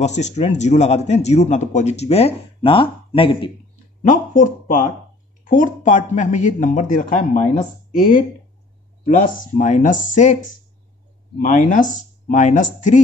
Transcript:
बहुत से student zero लगा देते हैं, जीरो ना तो पॉजिटिव है ना negative. Now fourth part में हमें ये नंबर दे रखा है -8 plus -6 minus -3।